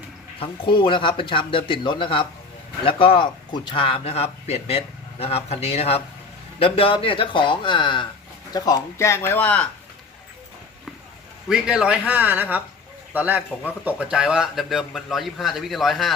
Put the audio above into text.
ทั้งคู่นะครับ เป็นชามเดิมติดรถนะครับ แล้วก็ขูดชามนะครับ เปลี่ยนเม็ดนะครับคันนี้นะครับ เดิมๆเนี่ยเจ้าของแจ้งไว้ว่า วิ่งได้105นะครับ ตอนแรกผมก็ตกใจว่าเดิมๆมัน125จะวิ่งได้105